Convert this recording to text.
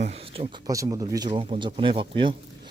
좀 급하신 분들 위주로 먼저 보내봤고요.